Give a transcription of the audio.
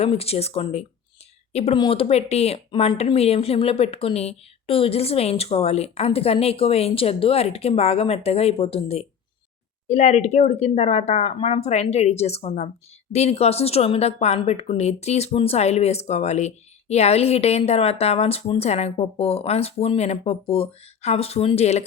Mix చేసుకోండి. ఇప్పుడు మూత పెట్టి మంటను మీడియం ఫ్లేమ్లో పెట్టుకుని 2 విజిల్స్ వేయించుకోవాలి. అంతకన్నా ఎక్కువ వేయించొద్దు, అరటికాయ బాగా మెత్తగా అయిపోతుంది. ఇలా అరటికాయ ఉడికిన తర్వాత మనం ఫ్రైని రెడీ చేసుకుందాం. దీనికోసం స్టవ్ మీద ఒక పాన్ పెట్టుకుని 3 స్పూన్స్ ఆయిల్ వేసుకోవాలి. ఈ ఆయిల్ హీట్ అయిన తర్వాత 1 స్పూన్ శనగపప్పు, 1 స్పూన్ మినపప్పు, హాఫ్ స్పూన్ జీలకర్ర.